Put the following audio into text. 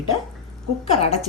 Cooker അടച്ച്.